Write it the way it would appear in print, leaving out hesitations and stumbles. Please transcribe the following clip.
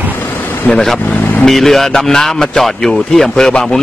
เนี่ยนะครับ มีเรือดำน้ำมาจอดอยู่ที่อำเภอบางมูล